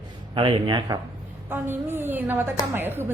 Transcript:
อะไรอย่างเงี้ยครับ ตอนนี้มีนวัตกรรมใหม่ก็คือ